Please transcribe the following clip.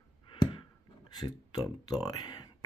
Sitten on toi.